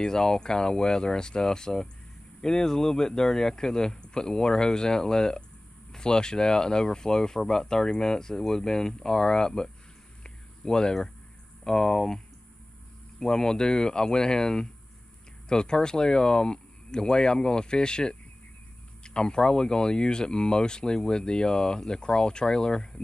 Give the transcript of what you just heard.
All kind of weather and stuff, so it is a little bit dirty. I could have put the water hose out and let it flush it out and overflow for about 30 minutes. It would have been all right, but whatever. What I'm gonna do, I went ahead and, because personally, the way I'm gonna fish it, I'm probably gonna use it mostly with the crawl trailer.